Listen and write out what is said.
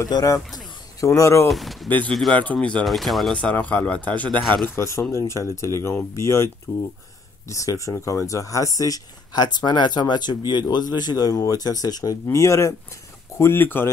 دارم که اونا رو به زودی براتون می‌ذارم. یکم الان سرم خلوت‌تر شده. هر روز custom داریم. channel تلگرام بیاید، تو description کامنت ها هستش. حتما حتما بچه بیاید عضو بشید. آی موبایل هم search کنید میاره. کلی کار.